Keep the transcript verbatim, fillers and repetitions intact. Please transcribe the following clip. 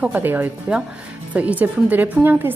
가 되어 있고요. 그래서 이 제품들의 풍량 테스트.